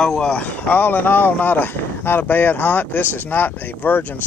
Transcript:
So all in all, not a bad hunt. This is not a virgin.